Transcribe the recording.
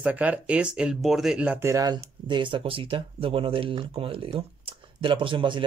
Destacar es el borde lateral de esta cosita, de bueno, del, ¿cómo le digo? De la porción basilar.